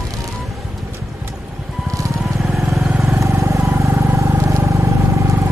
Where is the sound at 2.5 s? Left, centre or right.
Centre.